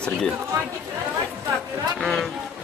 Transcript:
Сергей.